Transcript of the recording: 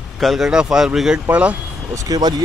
Calcutta fire brigade पड़ा, उसके बाद।